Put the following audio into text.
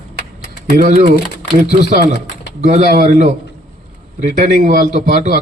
ఈరోజు మీరు చూస్తా ఉన్నారు, గోదావరిలో రిటర్నింగ్ వాళ్ళతో పాటు.